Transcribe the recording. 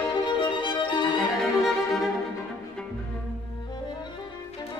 (no speech)